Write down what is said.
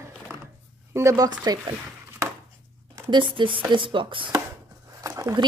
இந்த box try பண்ணு. This box.